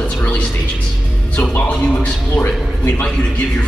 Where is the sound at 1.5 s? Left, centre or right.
Centre.